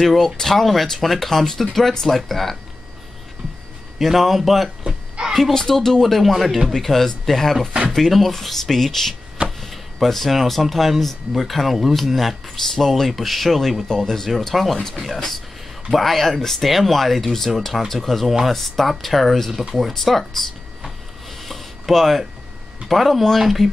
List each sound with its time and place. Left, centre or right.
0.0 s speech: centre
4.0 s speech: centre
4.8 s a sound: centre
5.5 s speech: centre
21.3 s a sound: centre
22.8 s speech: centre